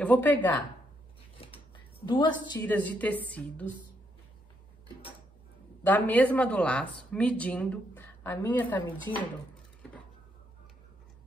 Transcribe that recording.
Eu vou pegar duas tiras de tecidos da mesma do laço, medindo. A minha tá medindo.